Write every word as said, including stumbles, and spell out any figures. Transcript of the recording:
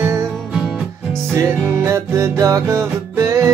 Sitting at the dock of the bay.